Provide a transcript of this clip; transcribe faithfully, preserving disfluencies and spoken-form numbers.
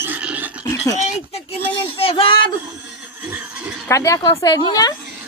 Eita, que menino pesado! Cadê a coceirinha?